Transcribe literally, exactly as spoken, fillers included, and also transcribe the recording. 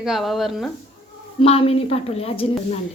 गावावरनं. मामीने पाठवले, आजीने आणले.